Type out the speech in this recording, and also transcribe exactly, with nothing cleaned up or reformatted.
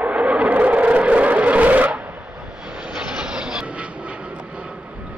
(no speech)